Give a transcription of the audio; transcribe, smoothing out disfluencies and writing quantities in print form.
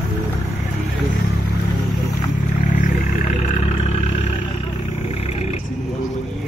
(no speech)